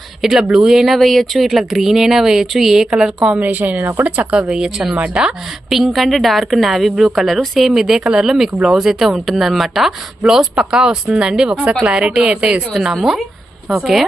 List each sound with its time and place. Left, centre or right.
0.2 s speech: centre
3.3 s a woman's voice: right
12.7 s speech: centre